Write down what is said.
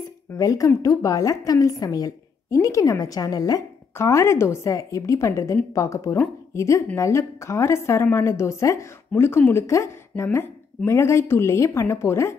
Welcome to Bala Tamil சமையல். இன்றைக்கி நம்ம சேனலில் கார தோசை எப்படி பண்ணுறதுன்னு பார்க்க போகிறோம். இது நல்ல காரசாரமான தோசை, முழுக்க முழுக்க நம்ம மிளகாய் தூள்லையே பண்ண போகிற.